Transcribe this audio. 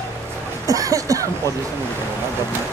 Position tongo na government.